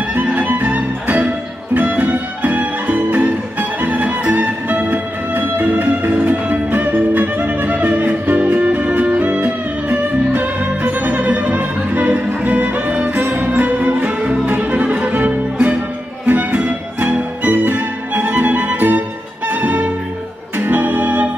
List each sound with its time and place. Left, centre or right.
0.1 s music: right